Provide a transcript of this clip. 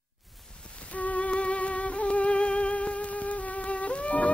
(no speech)